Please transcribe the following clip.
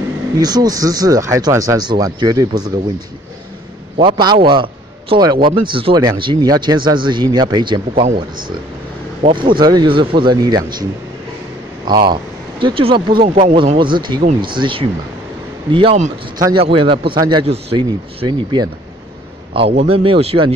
你输10次还赚3、4万，绝对不是个问题。我把我做，我们只做两星，你要签3、4星，你要赔钱，不关我的事。我负责任就是负责你两星，啊，就算不用关我什么，我只是提供你资讯嘛。你要参加会员的，不参加就是随你便的，啊，我们没有需要你。